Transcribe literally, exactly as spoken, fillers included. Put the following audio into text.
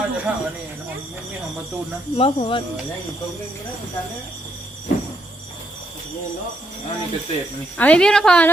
จะพักอันนี้ห้องมีของประตูนะ บ่ผมว่า ยังอยู่ตรงนึงนะเหมือนกันเนี่ย อันนี้เกษตรมันนี่ เอาไม่พี่นะพอ.